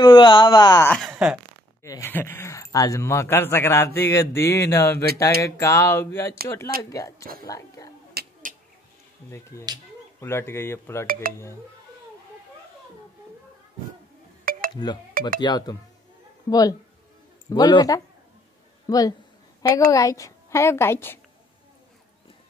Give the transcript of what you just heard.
बाबा आज मकर संक्रांति के दिन है, बेटा के का हो गया, चोट लग गया, चोट लग गया। देखिए उलट गई है, पलट गई है। लो बतियाओ तुम। बोल बोल बेटा बोल। Hello guys, hello guys.